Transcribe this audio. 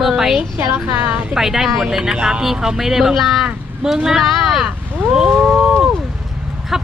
ก็ไป ใช่แล้วค่ะ ไปได้หมดเลยนะคะ พี่เขาไม่ได้แบบ เมืองลา เมืองลา โอ้